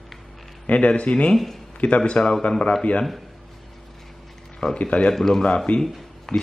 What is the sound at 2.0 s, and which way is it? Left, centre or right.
Speech, left.